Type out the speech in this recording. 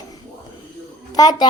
Tata.